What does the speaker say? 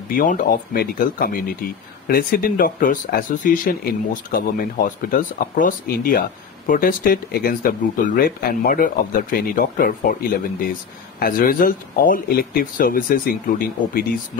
Beyond of medical community. Resident Doctors Association in most government hospitals across India protested against the brutal rape and murder of the trainee doctor for 11 days. As a result, all elective services including OPDs,